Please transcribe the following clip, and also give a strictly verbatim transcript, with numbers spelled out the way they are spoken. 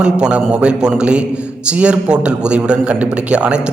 போன mobile போன்களை shear portal உதவியுடன் கண்டுபிடிக்க அனைத்து.